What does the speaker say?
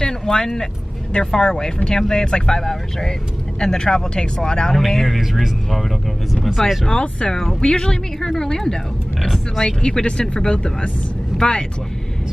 One, they're far away from Tampa Bay. It's like 5 hours, right? And the travel takes a lot out of me. I want to hear these reasons why we don't go visit my sister. But also, we usually meet her in Orlando. Yeah, it's like equidistant for both of us. But